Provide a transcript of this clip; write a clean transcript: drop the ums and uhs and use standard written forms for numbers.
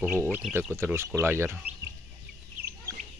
Ku huut, henteu ku terus ku layer.